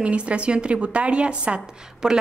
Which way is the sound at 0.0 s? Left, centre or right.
Right.